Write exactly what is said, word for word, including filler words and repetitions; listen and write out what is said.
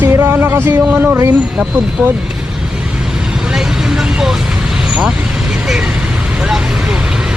Sira na kasi yung ano rim, napudpod. Kulay itim lang, boss. Ha? Itim. Wala akong blue.